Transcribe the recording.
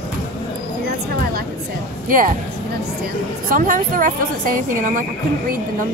See, that's how I like it said. Yeah. You can understand. Sometimes the ref doesn't say anything and I'm like, I couldn't read the numbers.